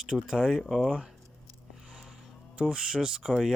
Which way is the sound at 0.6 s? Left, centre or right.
Centre.